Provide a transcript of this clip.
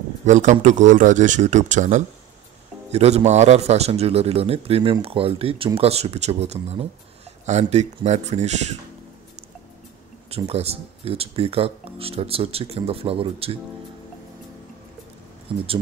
Welcome to Gold Rajesh YouTube channel. ఈరోజు మా RR fashion జ్యువెలరీలోని premium quality jhumkas చూపించబోతున్నాను. Antique matte finish jhumkas. ఇది వచ్చి పీకాక్ స్టడ్స్ వచ్చి కింద ఫ్లవర్ వచ్చి కింద.